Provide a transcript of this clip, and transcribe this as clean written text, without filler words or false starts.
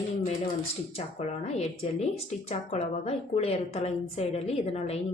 Lining ಮೇಲೆ ಒಂದು stitch ಹಾಕ್ಕೊಳ್ಳೋಣ. ಎಡ್ಜಲ್ಲಿ ಸ್ಟಿಚ್ ಹಾಕ್ಕೊಳ್ಳೋವಾಗ ಈ ಕೂಳೆ ಇರುತ್ತಲ್ಲ ಇನ್ಸೈಡಲ್ಲಿ, ಇದನ್ನು ಲೈನಿಂಗ್.